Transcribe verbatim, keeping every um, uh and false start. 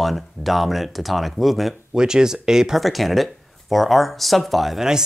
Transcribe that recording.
Dominant tetanic movement, which is a perfect candidate for our sub five. And I